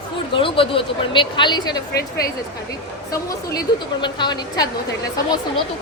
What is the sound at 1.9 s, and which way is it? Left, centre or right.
Speech, left.